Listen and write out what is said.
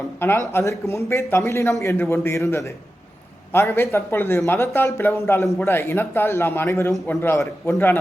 ஆனால் அதற்கு முன்பே தமிழினம் என்று ஒன்று இருந்தது. ஆகவே தற்பொழுது மதத்தால் பிளவுண்டாலும் கூட இனத்தால் நாம் அனைவரும் ஒன்றானவர்கள்.